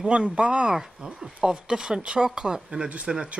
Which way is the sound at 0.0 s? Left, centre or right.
Right.